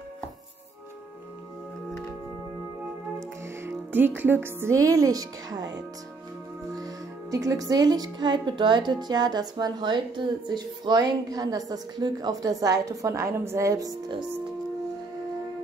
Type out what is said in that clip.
Die Glückseligkeit. Die Glückseligkeit bedeutet ja, dass man heute sich freuen kann, dass das Glück auf der Seite von einem selbst ist.